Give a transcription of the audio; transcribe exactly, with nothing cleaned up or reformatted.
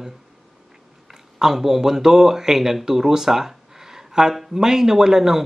Ang buong mundo ay nagdurusa at may nawalan ng